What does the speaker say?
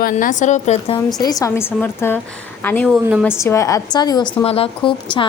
सर्वांना सर्वप्रथम श्री स्वामी समर्थ आणि ओम नमः शिवाय. आजचा दिवस तुम्हाला खूप छान.